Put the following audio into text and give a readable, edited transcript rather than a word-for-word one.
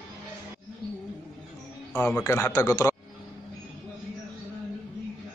ما كان حتى قطرة.